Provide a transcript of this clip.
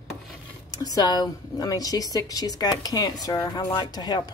So, I mean, she's sick. She's got cancer. I like to help